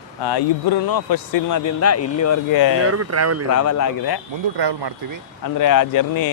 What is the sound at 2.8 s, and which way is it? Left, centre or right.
Speech, right.